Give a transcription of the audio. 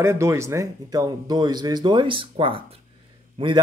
É 2, né? Então, 2 vezes 2, 4. Unidade.